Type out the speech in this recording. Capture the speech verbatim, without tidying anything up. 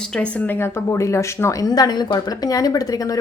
Moisturiser ഉണ്ടെങ്കിൽ അപ്പോൾ body ലോഷനോ എന്താണെങ്കിലും കുഴപ്പമില്ല. അപ്പോൾ ഞാനിപ്പോൾ എടുത്തിരിക്കുന്ന ഒരു